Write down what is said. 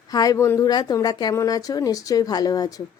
High বন্ধুরা, তোমরা কেমন আছো? নিশ্চয়ই ভালো আছো।